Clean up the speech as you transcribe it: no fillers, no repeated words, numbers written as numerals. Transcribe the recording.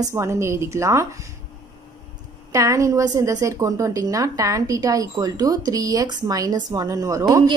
1ன்னு எழுதிக்கலாம். Tan inverse இந்த side கொண்டு வந்துட்டிங்கன்னா tan theta equal to 3x minus 1ன்னு வரும்.